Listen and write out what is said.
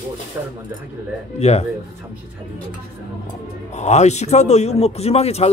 식사를 먼저 하길래 예. 여기서 잠시 자리를 식사하는 중입니다. 아, 식사도 이거 뭐 푸짐하게 잘.